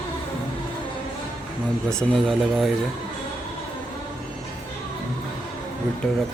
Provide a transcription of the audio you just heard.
मन प्रसन्न झालं बघा इथे. विठ्ठल.